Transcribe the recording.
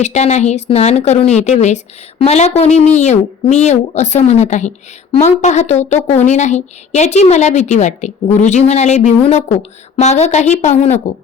चेष्टा नाही. स्नान करून येते वेळेस मला कोणी मी येऊ, मी येऊ असं म्हणत आहे. मग पाहतो तो कोणी नाही, याची मला भीती वाटते. गुरुजी म्हणाले, भिवू नको, मागं काही पाहू नको.